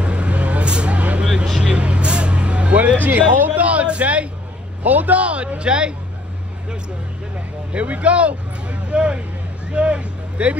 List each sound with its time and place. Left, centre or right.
0.0 s vehicle: right
1.2 s vehicle: centre
3.0 s a sound: right
4.8 s speech: right
5.2 s speech: right
7.7 s speech: right